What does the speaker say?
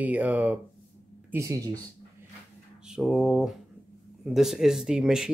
ECGs. So this is the machine.